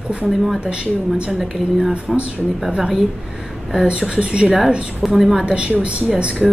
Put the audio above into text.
Profondément attachée au maintien de la Calédonie dans la France, je n'ai pas varié sur ce sujet-là. Je suis profondément attachée aussi à ce que